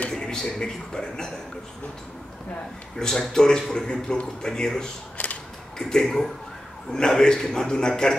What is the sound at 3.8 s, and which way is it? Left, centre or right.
Speech, centre.